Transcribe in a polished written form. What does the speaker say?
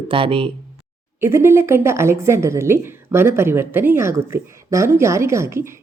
ತಾನೆ. ಇದನ್ನೆಲ್ಲ ಕಂಡ ಅಲೆಕ್ಸಾಂಡರಲ್ಲಿ ಮನಪರಿವರ್ತನೆಯಾಗುತ್ತೆ. ನಾನು ಯಾರಿಗಾಗಿ